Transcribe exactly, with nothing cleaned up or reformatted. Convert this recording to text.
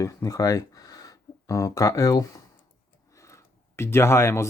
Нехай К Л. Піддягаємо.